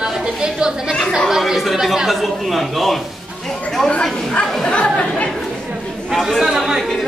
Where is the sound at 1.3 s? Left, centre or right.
Centre.